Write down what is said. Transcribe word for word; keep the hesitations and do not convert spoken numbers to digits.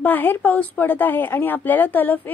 बाहेर पाऊस पडत आहे आणि आपल्याला तलफ.